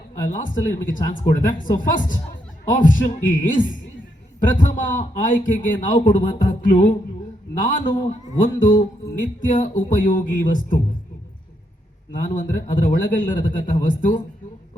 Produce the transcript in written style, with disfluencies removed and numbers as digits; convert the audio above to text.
Last ಅಲ್ಲಿ ನಿಮಗೆ chance ಕೊಡುತ್ತೆ. So first option is, ಪ್ರಥಮ ಆಯ್ಕೆಗೆ ನಾವು ಕೊಡುವಂತಹ ಕ್ಲೂ, ನಾನು ಒಂದು ನಿತ್ಯ ಉಪಯೋಗಿ ವಸ್ತು. ನಾನು ಅಂದ್ರೆ ಅದರ ಒಳಗಲ್ಲಿರತಕ್ಕಂತಹ ವಸ್ತು.